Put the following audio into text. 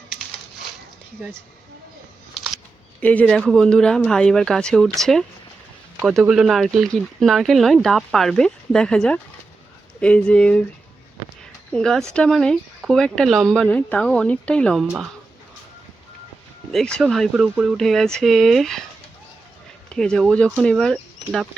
ঠিক আছে। এই যে দেখো বন্ধুরা, ভাই এবার গাছে উঠছে, কতগুলো নারকেল, কি নারকেল নয় ডাব পারবে, দেখা যাক। এই যে গাছটা মানে খুব একটা লম্বা নয়, তাও অনেকটাই লম্বা। দেখছো ভাই করে উপরে উঠে গেছে। ঠিক আছে, ও যখন এবার ডাবটা।